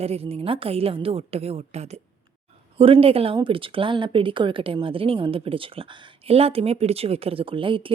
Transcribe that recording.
இருந்தீங்கன்னா கையில் வந்து ஒட்டவே ஒட்டாது. உருண்டைகளாகவும் பிடிச்சிக்கலாம், இல்லைனா பிடி கொழுக்கட்டை மாதிரி நீங்கள் வந்து பிடிச்சிக்கலாம். எல்லாத்தையுமே பிடிச்சு வைக்கிறதுக்குள்ளே இட்லி.